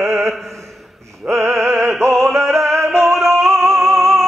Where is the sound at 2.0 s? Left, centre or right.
Right.